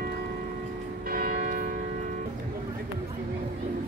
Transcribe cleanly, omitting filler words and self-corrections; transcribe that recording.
(no speech)